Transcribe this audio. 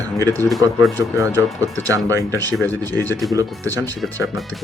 হাঙ্গেরিতে যদি corporate job করতে চান বা ইন্টার্নশিপ এই জাতীয়গুলো করতে চান, সেক্ষেত্রে আপনার থেকে।